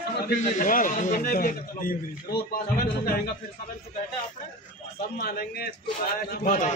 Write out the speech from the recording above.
सब मानेंगे इसको।